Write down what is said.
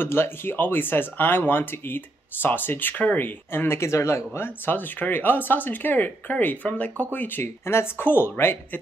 He always says, I want to eat sausage curry. And the kids are like, what? Sausage curry? Oh, sausage curry from like Cocoichi. And that's cool, right?